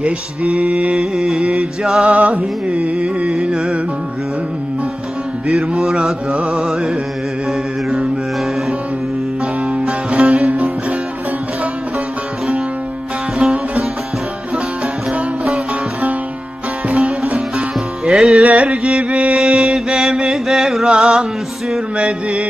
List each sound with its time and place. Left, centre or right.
0.0 s music: right
2.0 s carnatic music: right
5.5 s music: centre
9.7 s music: right
13.4 s music: centre
15.4 s music: right
16.9 s music: centre
17.3 s music: right
18.1 s music: centre
18.4 s carnatic music: right
19.0 s music: centre
20.9 s music: centre
21.9 s carnatic music: right